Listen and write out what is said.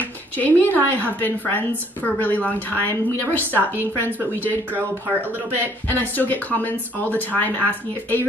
Jamie and I have been friends for a really long time. We never stopped being friends, but we did grow apart a little bit. And I still get comments all the time asking if